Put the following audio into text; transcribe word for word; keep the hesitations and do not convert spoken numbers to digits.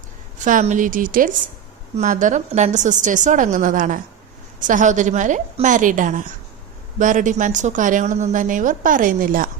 Family details: മദറും രണ്ട് സിസ്റ്റേഴ്സും അടങ്ങുന്നതാണ്. സഹോദരിമാർ മാരീഡാണ്. വേറെ ഡിമാൻഡ്സോ കാര്യങ്ങളൊന്നും തന്നെ ഇവർ പറയുന്നില്ല.